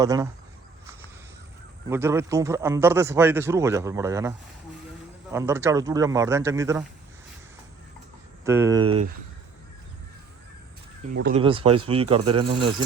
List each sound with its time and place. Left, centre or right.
0.0 s a man's voice: centre
1.9 s a man's voice: centre
8.4 s a man's voice: centre
11.3 s a man's voice: centre